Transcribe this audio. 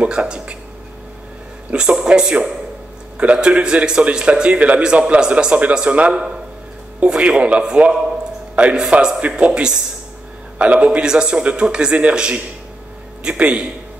Démocratique. Nous sommes conscients que la tenue des élections législatives et la mise en place de l'Assemblée nationale ouvriront la voie à une phase plus propice à la mobilisation de toutes les énergies du pays.